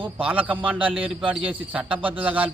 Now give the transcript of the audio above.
పాలక మండలి ఏర్పాటు చేసి చట్టబద్ధత.